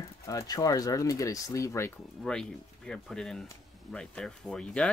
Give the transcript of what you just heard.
Charizard. Let me get a sleeve right here. Put it in right there for you guys.